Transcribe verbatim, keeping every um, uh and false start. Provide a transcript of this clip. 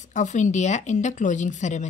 of India in the closing ceremony.